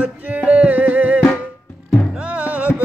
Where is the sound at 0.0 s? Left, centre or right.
Right.